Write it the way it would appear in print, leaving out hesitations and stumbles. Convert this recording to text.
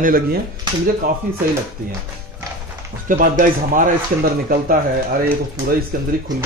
लगी हैं, तो मुझे काफ़ी सही लगती हैं। उसके बाद गाइस हमारा इसके अंदर निकलता है, अरे ये तो पूरा इसके अंदर ही खुल।